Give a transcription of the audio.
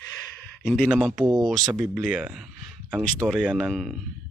Hindi naman po sa Biblia ang istorya ng